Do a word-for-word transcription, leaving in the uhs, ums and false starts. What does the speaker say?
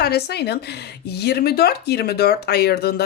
Tane sayının yirmi dört yirmi dört ayırdığında.